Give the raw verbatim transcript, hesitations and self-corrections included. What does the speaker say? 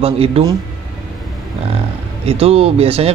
Lubang hidung. Nah, itu biasanya.